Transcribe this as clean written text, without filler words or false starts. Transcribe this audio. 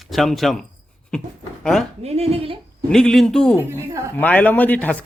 छम छम. हा. मी नाही निघले. निघली न तू मायला मधी.